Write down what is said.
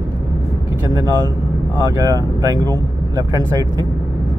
کچن دے نال آ گیا drawing room left hand side تے۔